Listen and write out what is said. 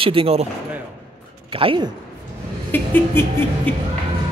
Die Dinger, oder? Ja, ja. Geil.